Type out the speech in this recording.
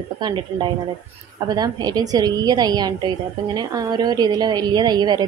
ഇപ്പോൾ കണ്ടിട്ടുണ്ടായിരുന്നത്. അപ്പോൾ ഇതാ ഏറ്റവും ചെറിയ തൈയാണ് കേട്ടോ ഇത്. അപ്പോൾ ഇങ്ങനെ ഓരോ രീതിയിൽ വലിയ തൈ വരെ.